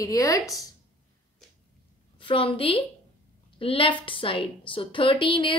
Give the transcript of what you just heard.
Periods from the left side. So 13